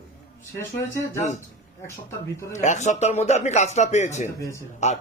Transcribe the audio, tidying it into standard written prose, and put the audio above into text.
শেষ হয়েছে জাস্ট এক সপ্তাহের ভিতরে। এক সপ্তাহের মধ্যে আপনি কাজটা পেয়েছেন। পেয়েছিলাম। আর।